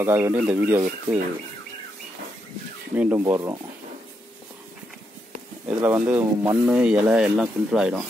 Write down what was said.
அதுக்காக வேண்டி இந்த வீடியோ எடுத்து மீண்டும் போடுறோம். இதில் வந்து மண், இலை எல்லாம் ஃபில்டர் ஆகிடும்.